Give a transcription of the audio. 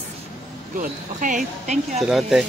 Good. Okay, thank you. Salamat, te.